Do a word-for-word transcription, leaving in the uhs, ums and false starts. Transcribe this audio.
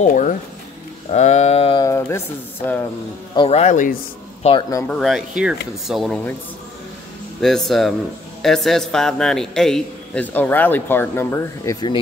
Four. Uh, this is um, O'Reilly's part number right here for the solenoids. This um, S S five ninety-eight is O'Reilly part number if you're needing.